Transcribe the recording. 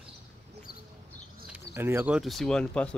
And we are going to see one person.